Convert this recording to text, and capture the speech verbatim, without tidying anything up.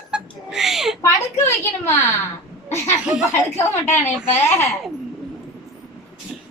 படுக்க வைக்கணுமா? படுக்க மாட்டானே இப்ப.